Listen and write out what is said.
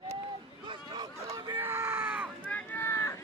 Let's go, Colombia!